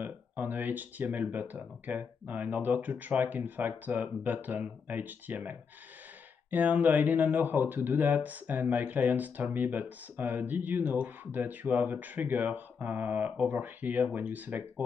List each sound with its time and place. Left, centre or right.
0.0 s speech: right